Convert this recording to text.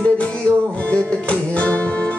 Te digo que te quiero.